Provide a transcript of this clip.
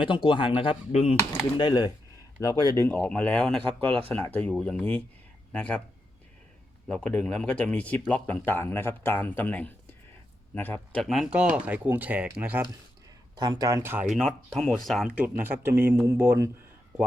ไม่ต้องกลัวหักนะครับ ดึงดึงได้เลย เราก็จะดึงออกมาแล้วนะครับ ก็ลักษณะจะอยู่อย่างนี้ นะครับ เราก็ดึงแล้วมันก็จะมีคลิปล็อกต่างๆนะครับ ตามตำแหน่ง นะครับ จากนั้นก็ไขควงแฉกนะครับ ทำการไขน็อตทั้งหมด 3 จุดนะครับ จะมีมุมบนขวา